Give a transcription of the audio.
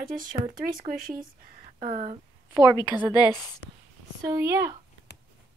I just showed 3 squishies, 4 because of this. So yeah.